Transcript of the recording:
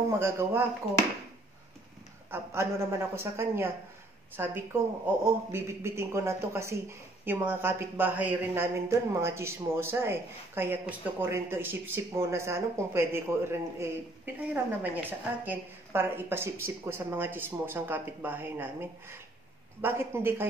Magagawa ko? Ano naman ako sa kanya? Sabi ko, oo, bibitbitin ko na to kasi yung mga kapitbahay rin namin doon, mga chismosa eh. Kaya gusto ko rin to isipsip muna sa ano, kung pwede ko rin, eh, pinahiram naman niya sa akin para ipasipsip ko sa mga chismosang kapitbahay namin. Bakit hindi kayo